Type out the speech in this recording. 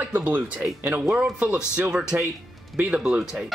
Like the blue tape. In a world full of silver tape, be the blue tape.